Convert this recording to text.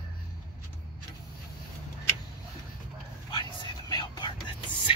Why do you say the male part? That's sick.